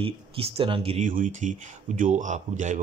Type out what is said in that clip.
किस तरह गिरी हुई थी जो आप जाए।